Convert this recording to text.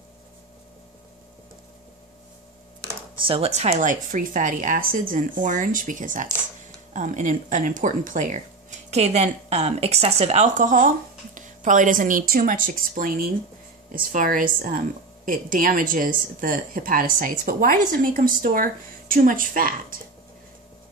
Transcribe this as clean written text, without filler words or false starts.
So let's highlight free fatty acids in orange because that's an important player. Okay, then excessive alcohol probably doesn't need too much explaining as far as it damages the hepatocytes. But why does it make them store too much fat?